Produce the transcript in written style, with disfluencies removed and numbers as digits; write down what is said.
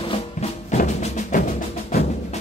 (no speech)